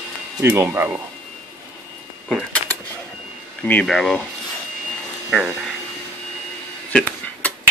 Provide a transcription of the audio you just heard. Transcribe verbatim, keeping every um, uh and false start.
Where you going, Babo? Come here. Come here, Babo. Sit.